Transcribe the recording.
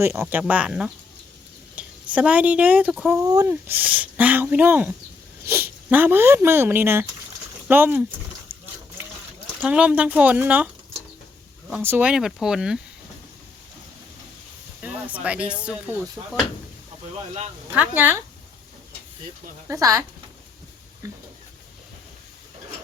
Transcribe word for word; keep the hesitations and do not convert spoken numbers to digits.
ยออกจากบ้านเนาะ สบายดีเด้อทุกคน หนาวพี่น้อง หนาวเบิดมือมันนี่นะ ลม ทั้งลมทั้งฝนเนาะ วังสวยเนี่ยผัดผล สบายดีสุผู้สุคน พักยัง ไม่สาย